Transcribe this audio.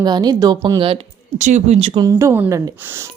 కానీ ధూపం కానీ చూపించుకుంటూ ఉండండి.